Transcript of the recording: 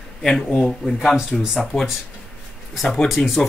and or when it comes to supporting. So.